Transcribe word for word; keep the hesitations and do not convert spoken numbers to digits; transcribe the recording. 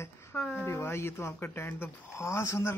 हाँ। अरे वाह, ये तो आपका टेंट तो बहुत सुंदर।